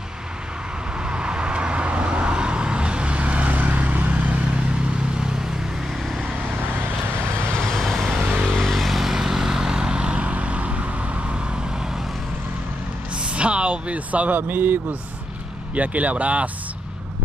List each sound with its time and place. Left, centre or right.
0.9 s vehicle: right
7.8 s vehicle: centre
9.1 s vehicle: centre
13.1 s vehicle: right
14.5 s speech: right
15.7 s speech: right